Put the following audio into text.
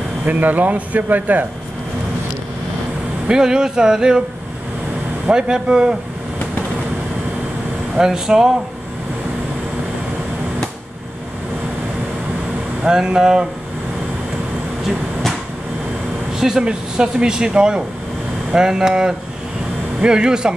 In a long strip like that. We're going to use a little white pepper and salt and sesame seed oil, and we'll use some.